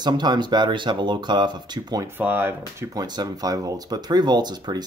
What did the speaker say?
Sometimes batteries have a low cutoff of 2.5 or 2.75 volts, but 3 volts is pretty